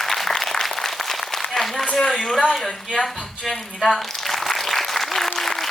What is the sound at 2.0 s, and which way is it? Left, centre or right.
Speech, centre.